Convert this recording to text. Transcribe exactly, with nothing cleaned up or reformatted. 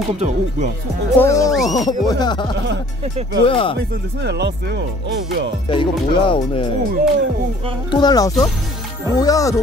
깜짝아. 오, 뭐야? 오, 뭐야? 뭐야? 가만히 있었는데 손이 날라왔어요. 어, 뭐야? 야, 이거 뭐야 오늘? 오, 오, 아. 또 날라왔어? 뭐야 너?